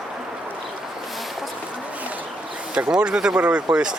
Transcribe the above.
Так можете тепер відповісти?